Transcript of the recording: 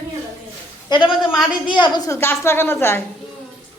এটার মধ্যে মাটি দিয়ে অবশ্য গাছ লাগানো যায়।